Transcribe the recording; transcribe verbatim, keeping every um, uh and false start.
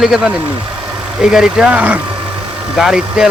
লেগে জানেননি এই গাড়িটা গাড়ির তেল।